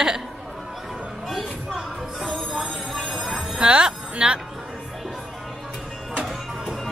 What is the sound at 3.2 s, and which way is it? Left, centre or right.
Music, centre.